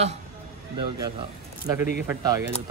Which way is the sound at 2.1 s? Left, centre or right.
Centre.